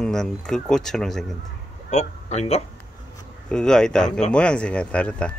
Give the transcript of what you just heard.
먹는 그 꽃처럼 생겼다. 어? 아닌가? 그거 아니다. 그 모양새가 다르다.